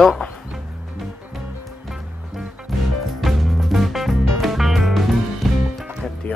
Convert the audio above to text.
Tío.